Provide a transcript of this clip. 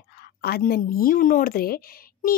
ಅದನ್ನ ನೀವು ನೋಡಿದ್ರೆ.